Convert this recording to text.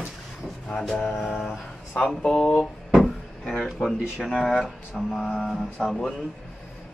Ada sampo, hair conditioner, sama sabun.